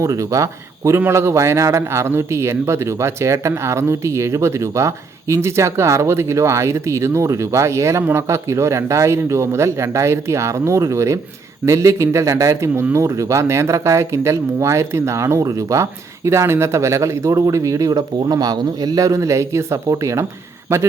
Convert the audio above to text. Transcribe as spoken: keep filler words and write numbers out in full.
രൂപ, കുരുമുളക് വയനാടൻ അറുന്നൂറ്റി എൺപത് രൂപ, ചേട്ടൻ അറുന്നൂറ്റി എഴുപത് രൂപ, ഇഞ്ചിച്ചാക്ക് അറുപത് കിലോ ആയിരത്തി ഇരുന്നൂറ് രൂപ, ഏലം ഉണക്ക കിലോ രണ്ടായിരം രൂപ മുതൽ രണ്ടായിരത്തി അറുന്നൂറ് രൂപ വരെ, നെല്ല് കിൻഡൽ രണ്ടായിരത്തി മുന്നൂറ് രൂപ, നേന്ത്രക്കായ കിൻഡൽ മൂവായിരത്തി നാനൂറ് രൂപ. ഇതാണ് ഇന്നത്തെ വിലകൾ. ഇതോടുകൂടി വീഡിയോ ഇവിടെ പൂർണ്ണമാകുന്നു. എല്ലാവരും ഒന്ന് ലൈക്ക് ചെയ്ത് സപ്പോർട്ട് ചെയ്യണം. മറ്റൊരു.